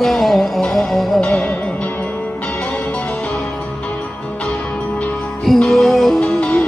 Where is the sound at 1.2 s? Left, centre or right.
Left.